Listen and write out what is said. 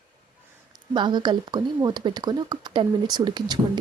బాగా కలుపుకొని మూత పెట్టుకొని ఒక 10 మినిట్స్ ఉడికించుకోండి.